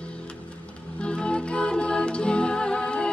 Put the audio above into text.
I cannot.